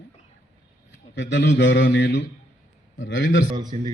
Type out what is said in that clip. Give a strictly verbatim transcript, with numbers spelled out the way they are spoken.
పెద్దలు, గౌరవనీయులు రవీందర్ సింది.